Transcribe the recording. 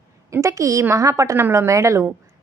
ఇంతకీ ఈ మహాపట్టణంలో మేడలు.